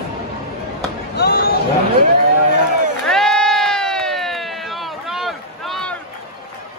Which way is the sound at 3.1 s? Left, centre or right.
Centre.